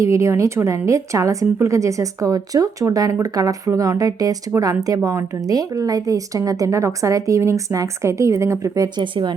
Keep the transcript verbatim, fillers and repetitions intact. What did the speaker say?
ఈ వీడియోని చూడండి. చాలా సింపుల్గా చేసేసుకోవచ్చు. చూడడానికి కూడా కలర్ఫుల్గా ఉంటాయి, టేస్ట్ కూడా అంతే బాగుంటుంది. పిల్లలు అయితే ఇష్టంగా తింటారు. ఒకసారి అయితే ఈవినింగ్ స్నాక్స్కి అయితే ఈ విధంగా ప్రిపేర్ చేసి.